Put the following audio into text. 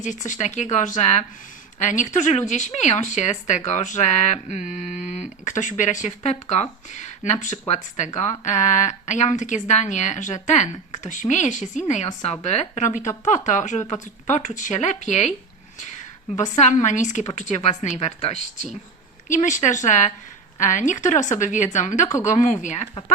Coś takiego, że niektórzy ludzie śmieją się z tego, że ktoś ubiera się w Pepco, na przykład z tego. A ja mam takie zdanie, że ten, kto śmieje się z innej osoby, robi to po to, żeby poczuć się lepiej, bo sam ma niskie poczucie własnej wartości. I myślę, że niektóre osoby wiedzą, do kogo mówię. Pa, pa.